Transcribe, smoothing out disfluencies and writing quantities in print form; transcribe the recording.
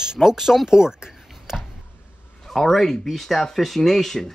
Smoke some pork. Alrighty, BStaff Fishing Nation.